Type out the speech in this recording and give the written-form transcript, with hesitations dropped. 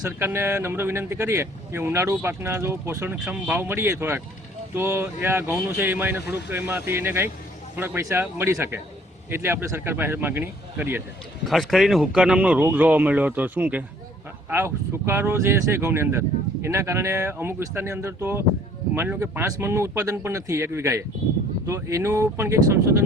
સરકારને નમ્ર વિનંતી કરીએ કે ઉનાળુ પાકના જો પોષણક્ષમ ભાવ મળીએ થોડાક, તો એ આ ઘઉંનું છે એમાં એને થોડુંક એમાંથી એને કંઈક થોડાક પૈસા મળી શકે, એટલે આપણે સરકાર પાસે માગણી કરીએ છીએ. ખાસ કરીને હુક્કા નામનો રોગ જોવા મળ્યો હતો, શું કે? આ સુકારો જે છે ઘઉંની અંદર, એના કારણે અમુક વિસ્તારની અંદર તો માની લો કે 5 મણનું ઉત્પાદન પણ નથી એક વીઘાએ, તો એનું પણ કંઈક સંશોધન.